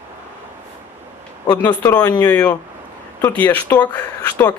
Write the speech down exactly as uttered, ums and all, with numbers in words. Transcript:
Односторонньою. Тут є шток. Шток.